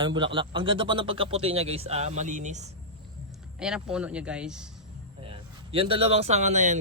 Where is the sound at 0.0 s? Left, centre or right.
Centre.